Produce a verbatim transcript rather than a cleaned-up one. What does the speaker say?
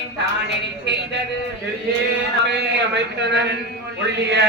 தானெனில் செய்தது. அமைத்தனன் ஒள்ளிய.